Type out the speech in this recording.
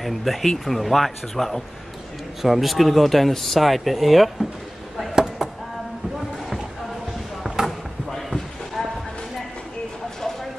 And the heat from the lights as well. So I'm just going to go down the side bit here.